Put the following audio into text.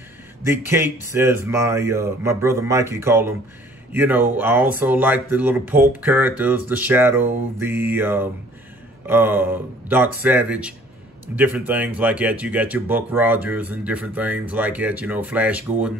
The capes, as my brother Mikey called them. You know, I also like the little pulp characters, the Shadow, the Doc Savage, different things like that. You got your Buck Rogers and different things like that, you know, Flash Gordon.